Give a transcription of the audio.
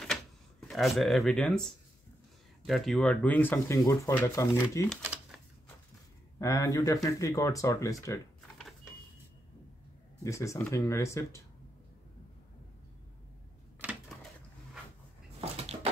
as a evidence that you are doing something good for the community, and you definitely got shortlisted. This is something receipt.